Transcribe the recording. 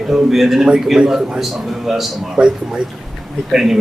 ഏറ്റവും വേദനിപ്പിക്കുന്ന ഒരു സംഭവവികാസമാണ് കഴിഞ്ഞ.